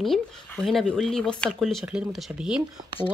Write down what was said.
وهنا بيقول لي وصل كل شكلين متشابهين.